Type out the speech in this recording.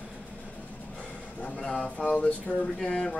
I'm gonna follow this curve again.